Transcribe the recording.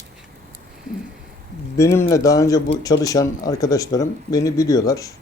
Benimle daha önce bu çalışan arkadaşlarım beni biliyorlar.